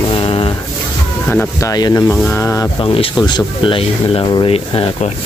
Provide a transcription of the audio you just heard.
Hanap tayo ng mga pang school supply nila.